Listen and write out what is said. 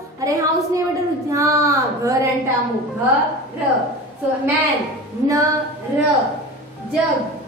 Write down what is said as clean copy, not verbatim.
అరే హౌస్ ని ఏమంటారు? ఘర్ అంటాము. ఘ ర. సో మ్యాన్ న ర. జగ్.